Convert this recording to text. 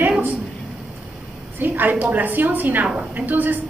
Menos, ¿sí? Hay población sin agua. Entonces,